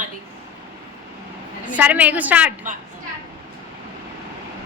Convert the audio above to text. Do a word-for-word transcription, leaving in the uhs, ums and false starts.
సరే మేఘు, స్టార్ట్.